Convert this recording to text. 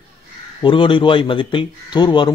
1 கோடி ரூபாய் மதிப்பில் தூர்வாரும்.